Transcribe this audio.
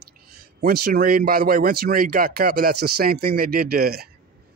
Winston Reid, and by the way, Winston Reid got cut, but that's the same thing they did to